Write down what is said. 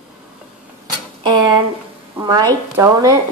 And my donut.